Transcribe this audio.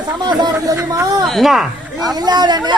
சமாசாரம் தெரியுமா? என்ன? நீ இல்லாத.